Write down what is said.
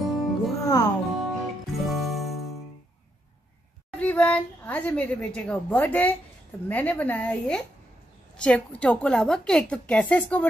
Wow everyone, आज है मेरे बेटे का बर्थडे, तो मैंने बनाया ये choco lava cake. तो कैसे इसको